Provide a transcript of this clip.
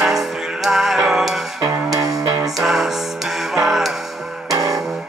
Стріляють, заспівають.